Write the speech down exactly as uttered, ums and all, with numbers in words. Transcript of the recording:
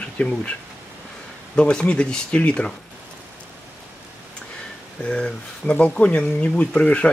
Тем лучше. До восьми до десяти литров. На балконе не будет превышать.